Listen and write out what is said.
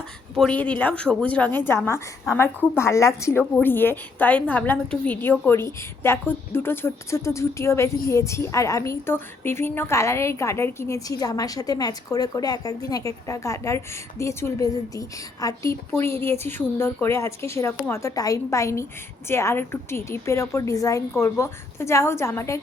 পরিয়ে দিলাম সবুজ রঙের জামা, আমার খুব ভাল লাগছিল পরিয়ে, তাই আমি ভাবলাম একটু ভিডিও করি। দেখো দুটো ছোট্ট ছোট্ট ঝুঁটিও বেঁধে দিয়েছি। আর আমি তো বিভিন্ন কালারের গার্ডার কিনেছি, জামার সাথে ম্যাচ করে করে এক একদিন এক একটা গার্ডার দিয়ে চুল বেঁধে দিই। আর টিপ পরিয়ে দিয়েছি সুন্দর করে। আজকে সেরকম অত টাইম পাইনি যে আর একটু টিপের ওপর ডিজাইন করব। তো যা হোক জামাটা।